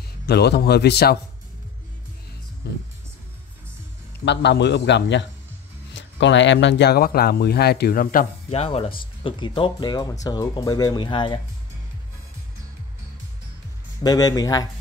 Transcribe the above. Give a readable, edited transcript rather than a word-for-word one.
Lỗ thông hơi phía sau. Bát 30 ốp gầm nha. Con này em đang giao các bác là 12 triệu 500, giá gọi là cực kỳ tốt để các mình sở hữu con BB12 nha. BB12.